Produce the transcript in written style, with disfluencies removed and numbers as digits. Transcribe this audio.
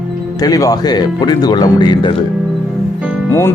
தெளிவாக புரிந்து கொள்ள முடிகின்றது.